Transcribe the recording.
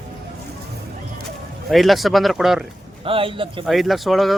5 ಲಕ್ಷ ಬಂದ್ರೆ ಕೊಡೋರ್ರಿ? ಹಾಂ, 5 ಲಕ್ಷ. 5 ಲಕ್ಷ ಒಳಗೆ.